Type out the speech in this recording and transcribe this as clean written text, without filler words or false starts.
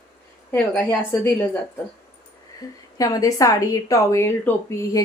हे बघा, हे असं दिलं जातं. ह्यामध्ये साडी, टॉवेल, टोपी हे.